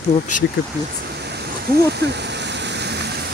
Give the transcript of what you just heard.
Вообще капец. Кто ты?